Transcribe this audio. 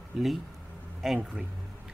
Angry.